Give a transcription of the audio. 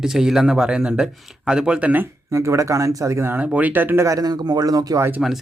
ചെയ്യില്ലെന്ന് പറയുന്നുണ്ട്. അതുപോലെ തന്നെ നിങ്ങൾക്ക് ഇവിടെ കാണാൻ സാധിക്കുന്നതാണ് ബോഡി ടാറ്റുവിന്റെ കാര്യം നിങ്ങൾക്ക് മുകളിൽ നോക്കി വായിച്ച്.